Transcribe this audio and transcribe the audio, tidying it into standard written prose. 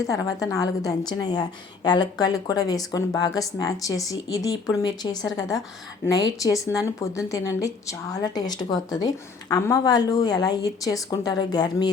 తర్వాత 4 దంచిన యాలక్కాయలు కూడా వేసుకొని బాగా స్మాష్ చేసి, ఇది ఇప్పుడు మీరు చేశారు కదా, నైట్ చేసిన దాన్ని పొద్దున్న తినండి, చాలా టేస్ట్గా వస్తుంది. అమ్మ వాళ్ళు ఎలా ఈద్ చేసుకుంటారో గర్మీ.